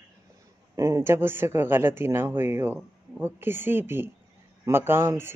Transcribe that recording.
जब उससे कोई गलती ना हुई हो, वो किसी भी मकाम से।